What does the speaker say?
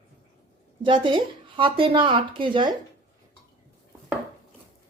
যাতে হাতে না আটকে যায়।